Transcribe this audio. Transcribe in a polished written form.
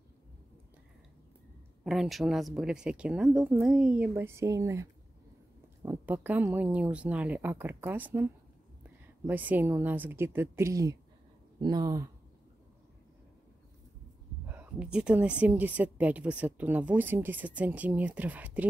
Раньше у нас были всякие надувные бассейны. Вот пока мы не узнали о каркасном. Бассейн у нас где-то 3 на... Где-то на 75 высоту, на 80 сантиметров. 3